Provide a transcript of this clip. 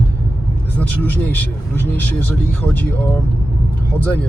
Znaczy luźniejszy. Luźniejszy, jeżeli chodzi o chodzenie.